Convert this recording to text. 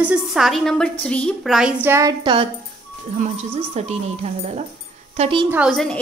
This is saree number 3, priced at how much is this? 13,800 ಅಲ್ಲ? 13,800.